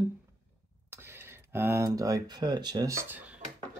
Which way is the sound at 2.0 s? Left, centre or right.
Right.